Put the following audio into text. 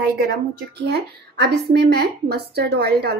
कढ़ाई गर्म हो चुकी है। अब इसमें मैं मस्टर्ड ऑयल डालूंगी।